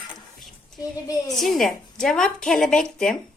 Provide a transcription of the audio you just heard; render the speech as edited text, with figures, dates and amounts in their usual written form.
Kelebek. Şimdi cevap kelebekti.